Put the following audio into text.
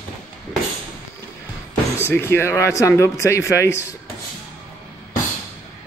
Stick your right hand up, take your face.